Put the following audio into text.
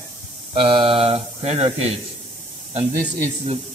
Pressure gauge, and this is